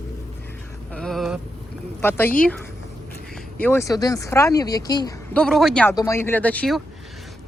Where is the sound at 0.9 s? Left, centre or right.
Centre.